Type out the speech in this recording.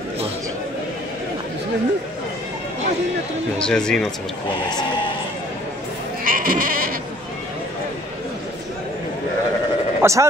نعجة زينة تبارك الله، الله يسخر. شحال؟